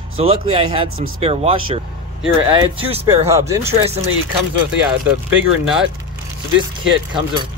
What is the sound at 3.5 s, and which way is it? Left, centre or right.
Speech, centre.